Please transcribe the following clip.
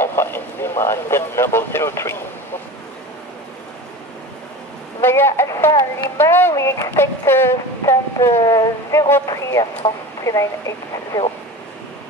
Alpha and Lima, stand number 03. Via Alpha and Lima, we expect stand 03 Air France 3980.